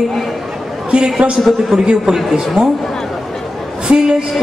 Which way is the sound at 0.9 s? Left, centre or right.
Right.